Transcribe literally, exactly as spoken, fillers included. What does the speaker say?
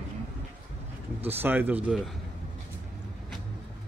The side of the.